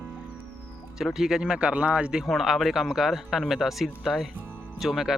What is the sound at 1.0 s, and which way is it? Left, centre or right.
Speech, centre.